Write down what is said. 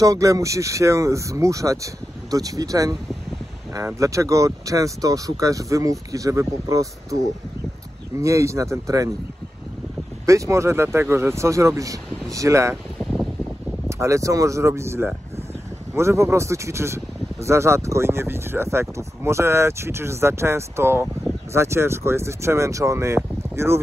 Ciągle musisz się zmuszać do ćwiczeń? Dlaczego często szukasz wymówki, żeby po prostu nie iść na ten trening? Być może dlatego, że coś robisz źle, ale co możesz robić źle? Może po prostu ćwiczysz za rzadko i nie widzisz efektów. Może ćwiczysz za często, za ciężko, jesteś przemęczony i również.